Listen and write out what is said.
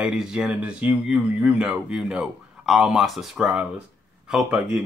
Ladies, gentlemen, you know, all my subscribers. Hope I get